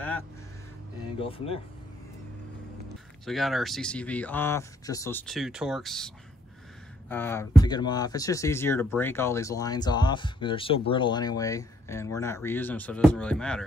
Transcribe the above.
That and go from there. So we got our CCV off, just those two Torx to get them off. It's just easier to break all these lines off. They're so brittle anyway, and we're not reusing them, so it doesn't really matter.